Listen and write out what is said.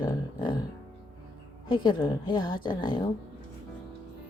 해결을 해야 하잖아요.